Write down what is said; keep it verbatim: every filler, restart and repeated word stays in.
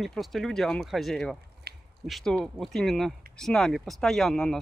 Не просто люди, а мы хозяева. Что вот именно с нами постоянно нас.